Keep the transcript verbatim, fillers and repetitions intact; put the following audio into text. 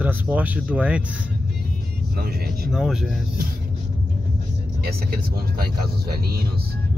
Transporte de doentes. Não urgente. Não urgente. Essa é aqueles que vão ficar em casa dos velhinhos.